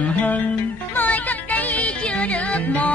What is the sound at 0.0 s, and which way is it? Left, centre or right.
Music, left.